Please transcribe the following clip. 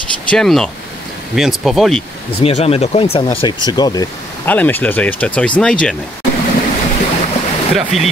Ciemno, więc powoli zmierzamy do końca naszej przygody, ale myślę, że jeszcze coś znajdziemy. Trafiliśmy.